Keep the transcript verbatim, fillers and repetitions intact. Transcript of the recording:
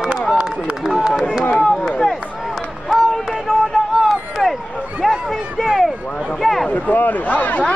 Offense. Holding on the offense. Yes, he did. Yes.